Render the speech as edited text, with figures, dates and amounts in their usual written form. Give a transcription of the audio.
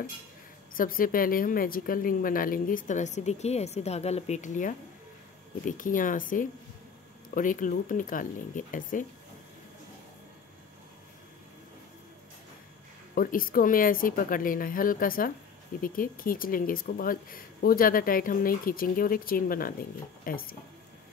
सबसे पहले हम मैजिकल रिंग बना लेंगे इस तरह से। देखिए ऐसे धागा लपेट लिया, ये देखिए यहाँ से, और एक लूप निकाल लेंगे ऐसे, और इसको हमें ऐसे ही पकड़ लेना है हल्का सा। ये देखिए खींच लेंगे इसको, बहुत बहुत ज़्यादा टाइट हम नहीं खींचेंगे, और एक चेन बना देंगे ऐसे।